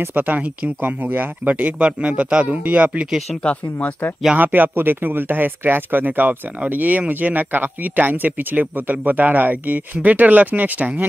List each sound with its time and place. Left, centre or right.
0.1 s speech: right
2.4 s speech: right
4.4 s speech: right